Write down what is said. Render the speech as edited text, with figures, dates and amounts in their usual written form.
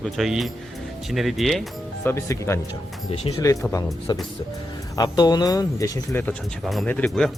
그리고 저희 진LED의 서비스 기간이죠. 이제 신슐레이터 방음 서비스. 앞도어는 이제 신슐레이터 전체 방음 해드리고요.